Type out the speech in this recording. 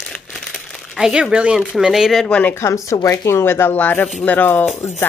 I get really intimidated when it comes to working with a lot of little